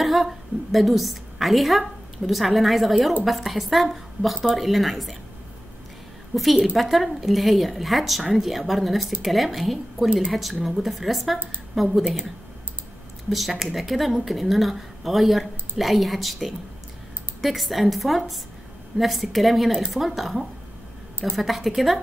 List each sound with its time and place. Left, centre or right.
0.0 s a woman's voice: centre
6.3 s speech: centre
13.3 s speech: centre